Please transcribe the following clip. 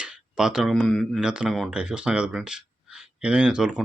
Bathroom నియంత్రణగా ఉంటాయి. చూస్తున్నాం కదా ఫ్రెండ్స్, ఏదైనా తోలుకుంటాం.